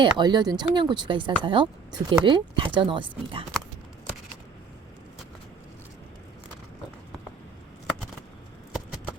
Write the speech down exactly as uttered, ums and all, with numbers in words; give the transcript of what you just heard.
얼려둔 청양고추가 있어서요. 두 개를 다져 넣었습니다.